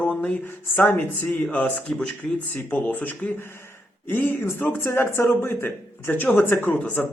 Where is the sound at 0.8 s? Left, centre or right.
Left.